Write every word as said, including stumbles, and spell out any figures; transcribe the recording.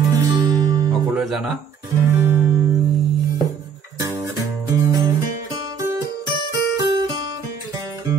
সকলোৱে জানা।